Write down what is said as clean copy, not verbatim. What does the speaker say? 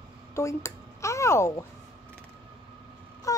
Doink. Ow!